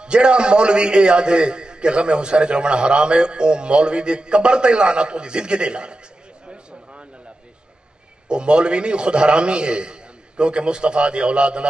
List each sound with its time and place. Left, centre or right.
0.0 s a man's voice: right
6.4 s a sound: right
8.3 s a man's voice: right